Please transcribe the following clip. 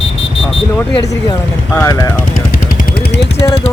ഇത് ലോട്ടറി അടിച്ചിരിക്കുകയാണ് അങ്ങനെ. ആണല്ലേ? Okay okay. ഒരു വീൽ ചെയർ.